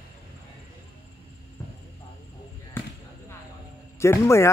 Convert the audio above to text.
92.